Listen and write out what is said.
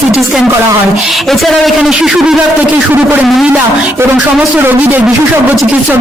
CT scan করা হয়। এছাড়াও এখানে শিশু বিভাগ থেকে শুরু করে মহিলা এবং সমস্ত রোগীদের বিশেষজ্ঞ চিকিৎসক।